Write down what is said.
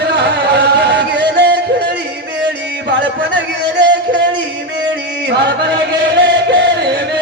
बाळपण गेले खेळी मेळी, बाळपण गेले खेळी मेळी. बाळपण गेले खेळी.